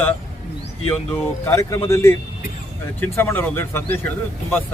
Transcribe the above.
ಈ ಒಂದು ಕಾರ್ಯಕ್ರಮದಲ್ಲಿ ಚಿನ್ಸಾಮಣ್ಣವರು ಒಂದೆರಡು ಸಂದೇಶ ಹೇಳಿದ್ರೆ ತುಂಬಾ.